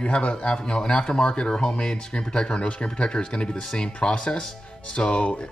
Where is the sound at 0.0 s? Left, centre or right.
Left.